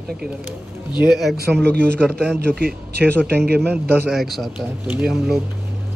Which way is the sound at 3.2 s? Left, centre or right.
Right.